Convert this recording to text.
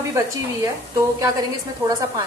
अभी बची हुई है, तो क्या करेंगे, इसमें थोड़ा सा पानी।